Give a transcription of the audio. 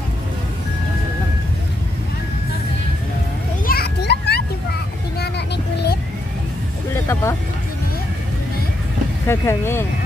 Iya, gelem mati Pak, dinganokne kulit. Kulit apa? Ini. Gagange.